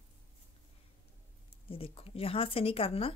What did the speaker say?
ये देखो, यहाँ से नहीं करना।